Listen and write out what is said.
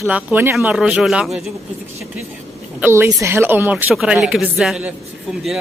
ونعم الرجولة. واجب وقلت داك الشيء قليل. الله يسهل أمورك، شكرا لك بزاف. الفم.